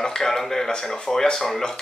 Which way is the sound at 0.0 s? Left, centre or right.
Centre.